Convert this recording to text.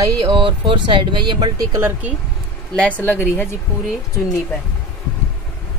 और four side में ये मल्टी कलर की लेस लग रही है जी पूरी चुन्नी पे।